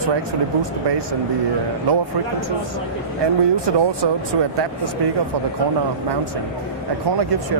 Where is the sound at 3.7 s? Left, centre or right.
Right.